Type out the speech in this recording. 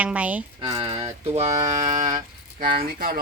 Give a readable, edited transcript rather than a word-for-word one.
งไหม ตัวกลางนี่ก็